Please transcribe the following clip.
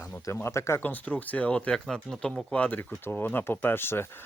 А така конструкція, от як на тому квадрику, то вона, по-перше,